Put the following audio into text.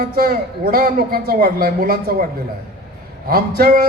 ओढा लोकांचा वाढला आहे, मुलांचा वाढलेला आहे. आमच्या वेळेला.